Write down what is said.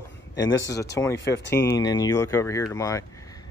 And this is a 2015, and you look over here to my